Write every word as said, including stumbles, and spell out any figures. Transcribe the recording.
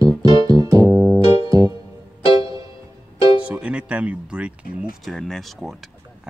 So anytime you break, you move to the next chord.